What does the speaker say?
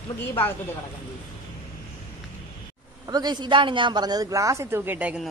നമുക്ക് ഈ ഭാഗത്തോട്ട് കടക്കാം ഗൈസ്. അപ്പോൾ ഗൈസ്, ഇതാണ് ഞാൻ പറഞ്ഞത് ഗ്ലാസ്സിൽ തൂക്കിയിട്ടേക്കുന്ന.